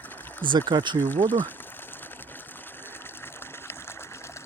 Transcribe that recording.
Закачую воду.